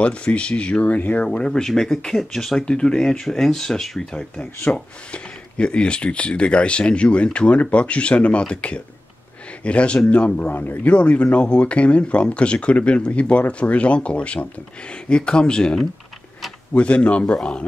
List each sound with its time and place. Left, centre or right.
0.0 s speech: centre